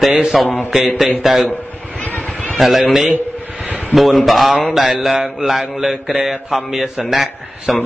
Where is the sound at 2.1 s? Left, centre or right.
Left.